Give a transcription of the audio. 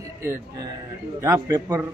जहाँ पेपर।